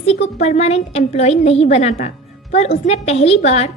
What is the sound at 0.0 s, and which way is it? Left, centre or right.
A woman's voice, centre.